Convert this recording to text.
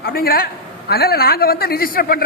அப்படிங்கிற. அதனால நாங்க வந்து ரிஜிஸ்டர் பண்ற.